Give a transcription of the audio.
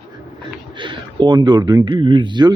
14. Yüzyıl.